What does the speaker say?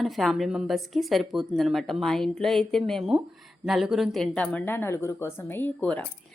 మన ఫ్యామిలీ మెంబర్స్కి సరిపోతుందనమాట. మా ఇంట్లో అయితే మేము నలుగురు తింటామండి. ఆ నలుగురు కోసమే ఈ కూర.